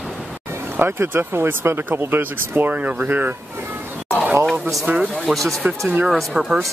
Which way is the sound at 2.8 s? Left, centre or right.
Right.